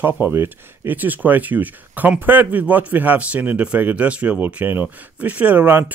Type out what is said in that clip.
Top of it, it is quite huge compared with what we have seen in the Fagradalsfjall volcano, which were around